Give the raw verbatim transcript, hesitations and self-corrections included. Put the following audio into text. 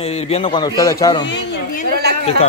Hirviendo cuando ustedes echaron. Bien hirviendo. Sí está.